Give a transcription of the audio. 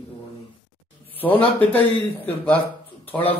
सोना पिताजी के पास थोड़ा।